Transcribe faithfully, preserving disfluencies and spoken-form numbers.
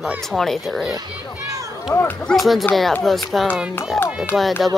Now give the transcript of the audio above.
Like twenty-three. Twins are not postponed. They're playing a double.